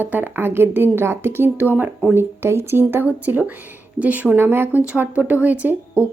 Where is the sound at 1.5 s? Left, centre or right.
Right.